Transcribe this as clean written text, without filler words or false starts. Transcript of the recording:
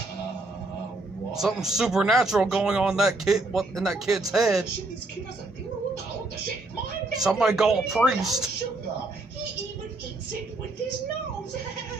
What? Something supernatural going on in that kid's head. Shit, this kid has a demon? What the shit? Somebody call a priest. Sugar. He even eats it with his nose.